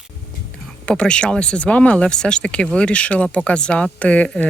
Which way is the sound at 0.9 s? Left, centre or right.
Centre.